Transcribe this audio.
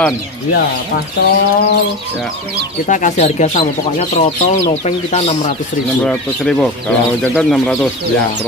Iya, pastel. Ya. Kita kasih harga sama, pokoknya trotol nopeng kita 600.000. 600.000. Kalau jantan 600. Ya.